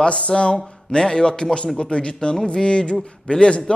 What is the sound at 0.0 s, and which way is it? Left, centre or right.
A man's voice, left.